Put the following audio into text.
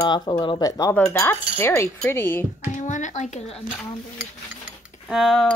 Off a little bit, although that's very pretty. I want it like an ombre. Oh.